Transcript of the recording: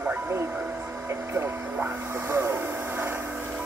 Our neighbors and don't block the road.